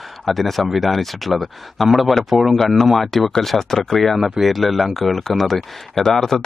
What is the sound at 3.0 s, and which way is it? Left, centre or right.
Speech, centre.